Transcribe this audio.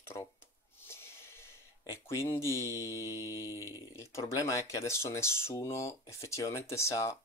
Purtroppo. E quindi il problema è che adesso nessuno effettivamente sa.